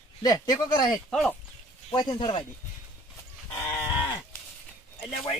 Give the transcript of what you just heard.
લે ટેકો કરાય હળો. કોઈથી ચડવા દે. એટલે ભાઈ.